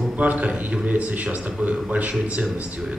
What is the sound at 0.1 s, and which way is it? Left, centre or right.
A man's voice, right.